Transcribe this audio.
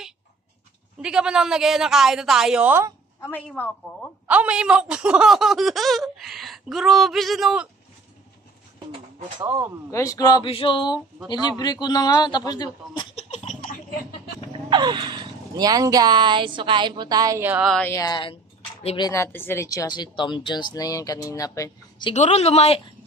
Hindi ka man lang nagaya na kain na tayo? Ah, may imaw ko? Oh, may imaw ko. Grabe siya no. Gutom. Guys, grabe siya oh. Gutom. Nilibre ko na nga. Tapos di... Gutom. Yan guys. So kain po tayo. Yan. Libre natin si Richie kasi Tom Jones na yan kanina pa. Siguro lumay.